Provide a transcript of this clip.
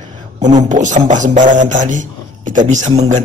Menumpuk sampah sembarangan tadi, kita bisa mengganti.